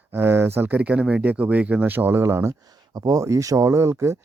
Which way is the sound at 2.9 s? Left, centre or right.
Right.